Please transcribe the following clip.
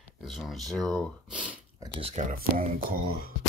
It's on zero. I just got a phone call.